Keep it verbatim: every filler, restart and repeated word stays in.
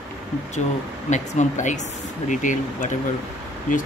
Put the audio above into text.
जो maximum price retail whatever जो।